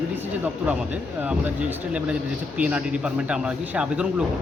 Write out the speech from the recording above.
DC যে দপ্তর আমাদের যে স্টেট লেভেলে যেটা রয়েছে পিএনআরডি ডিপার্টমেন্টে আমরা গিয়ে সে আবেদনগুলো।